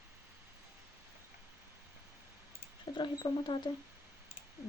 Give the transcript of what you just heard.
Ще трохи промотати.